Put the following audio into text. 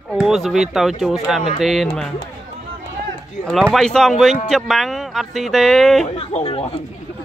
អូសវីទៅចូលស្អាតមែនទែនបាទឥឡូវវាយសងវិញជិបបាំងអត់ស៊ីទេ។